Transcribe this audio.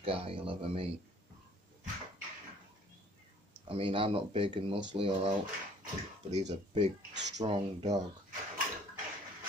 Guy you'll ever meet. I mean, I'm not big and muscly or out, but he's a big, strong dog.